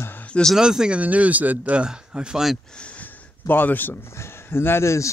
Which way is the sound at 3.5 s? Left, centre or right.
Left.